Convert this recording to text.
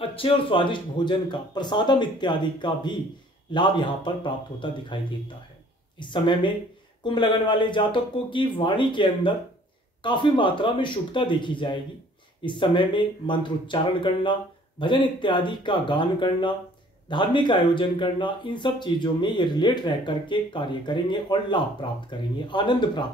अच्छे और स्वादिष्ट भोजन का, प्रसादम इत्यादि का भी लाभ यहाँ पर प्राप्त होता दिखाई देता है। इस समय में कुंभ लगन वाले जातकों की वाणी के अंदर काफी मात्रा में शुभता देखी जाएगी। इस समय में मंत्र उच्चारण करना, भजन इत्यादि का गान करना, धार्मिक आयोजन करना, इन सब चीजों में ये रिलेट रह करके कार्य करेंगे और लाभ प्राप्त करेंगे, आनंद प्राप्त।